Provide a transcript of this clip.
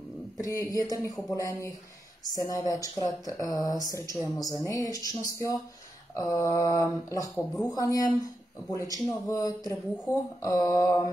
Pri jetrnih obolenjih se največkrat srečujemo z neješčnostjo, lahko bruhanjem, bolečino v trebuhu.